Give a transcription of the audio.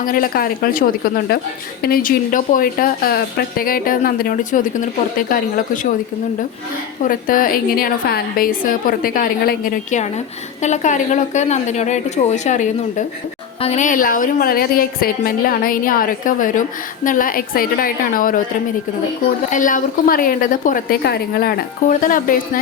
അങ്ങനെയുള്ള കാര്യങ്ങൾ ചോദിക്കുന്നുണ്ട്. പിന്നെ ജിൻഡോ പോയിട്ട് പ്രത്യേകമായിട്ട് നന്ദനയോട് ചോദിക്കുന്നുണ്ട്, പുറത്തെ കാര്യങ്ങളൊക്കെ ചോദിക്കുന്നുണ്ട്. പുറത്ത് എങ്ങനെയാണ് ഫാൻ ബേസ്, പുറത്തെ കാര്യങ്ങൾ എങ്ങനെയൊക്കെയാണ് എന്നുള്ള കാര്യങ്ങളൊക്കെ നന്ദനയോടായിട്ട് ചോദിച്ചറിയുന്നുണ്ട്. അങ്ങനെ എല്ലാവരും വളരെയധികം എക്സൈറ്റ്മെൻറ്റിലാണ്. ഇനി ആരൊക്കെ വരും എന്നുള്ള എക്സൈറ്റഡ് ആയിട്ടാണ് ഓരോരുത്തരും ഇരിക്കുന്നത്. കൂടുതൽ എല്ലാവർക്കും അറിയേണ്ടത് പുറത്തെ കാര്യങ്ങളാണ്. കൂടുതൽ അപ്ഡേറ്റ്സിനായി.